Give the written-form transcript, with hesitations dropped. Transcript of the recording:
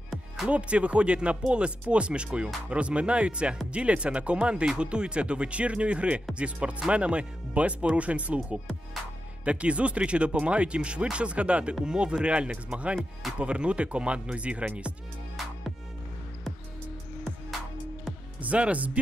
Хлопці виходять на поле з посмішкою, розминаються, діляться на команди і готуються до вечірньої гри зі спортсменами без порушень слуху. Такі зустрічі допомагають їм швидше згадати умови реальних змагань і повернути командну зіграність. Зараз збір.